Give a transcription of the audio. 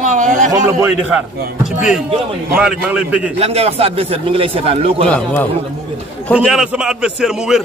Moom la booy di xaar ci biir. Malick, maa ngi lay bëggee. Lan ngay wax sa adversaire? Mi ngi lay seetaan, loo ko Waaw. Di ñaanal sama adversaire mu wér.